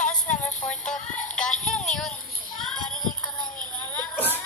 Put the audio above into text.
Taas number 4 to. Ganun yun. Baril ko na nilalaro.